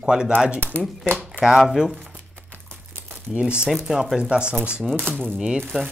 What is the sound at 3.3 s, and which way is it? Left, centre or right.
Speech, right.